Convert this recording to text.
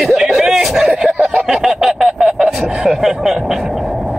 Leave me?